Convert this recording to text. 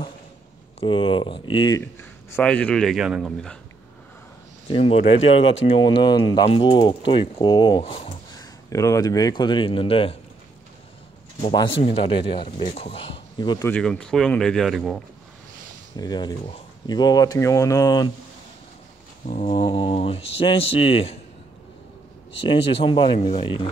이 사이즈를 얘기하는 겁니다. 지금 뭐 radial 같은 경우는 남북도 있고 여러 가지 메이커들이 있는데 뭐 많습니다. Radial 메이커가. 이것도 지금 소형 radial이고 이거 같은 경우는 CNC 선반입니다. 이.